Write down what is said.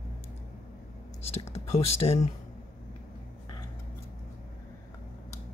Stick the post in.